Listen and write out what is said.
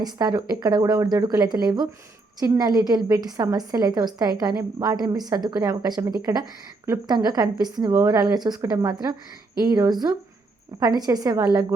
ఇస్తారు. ఎక్కడ కూడా ఒడిదుడుకులు అయితే లేవు. చిన్న లిటిల్ బిట్ సమస్యలు అయితే వస్తాయి, కానీ వాటిని మీరు సర్దుకునే అవకాశం అయితే ఇక్కడ క్లుప్తంగా కనిపిస్తుంది. ఓవరాల్గా చూసుకుంటే మాత్రం ఈరోజు పనిచేసే వాళ్ళకు.